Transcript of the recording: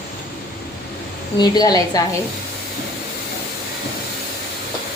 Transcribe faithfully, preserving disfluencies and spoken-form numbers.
मीठ घालायचं आहे.